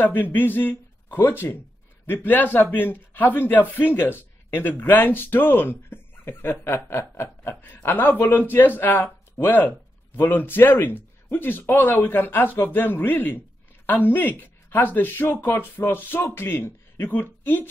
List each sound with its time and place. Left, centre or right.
0.0 s a man's voice: left